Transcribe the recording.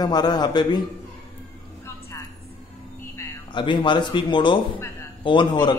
हमारा यहाँ पे भी अभी हमारा speak mode on हो रखा।